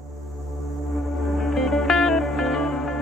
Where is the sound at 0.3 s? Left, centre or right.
Centre.